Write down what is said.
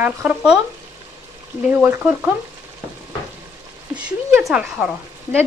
الخرقوم اللي هو الكركم، شوية تاع الحرور. لا.